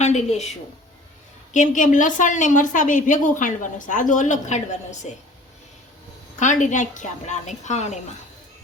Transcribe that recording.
ખાંડી લેશું, કેમ કે લસણ ને મરચાં બે ભેગું ખાંડવાનું છે, આદુ અલગ ખાંડવાનું છે. ખાંડી નાખીએ આપણે આને ખાણીમાં.